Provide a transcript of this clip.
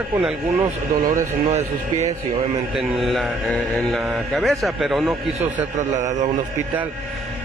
Con algunos dolores en uno de sus pies y obviamente en la cabeza, pero no quiso ser trasladado a un hospital.